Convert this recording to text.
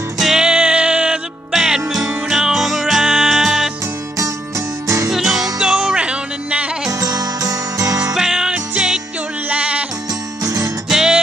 There's a bad moon on the rise. Don't go round tonight. It's bound to take your life.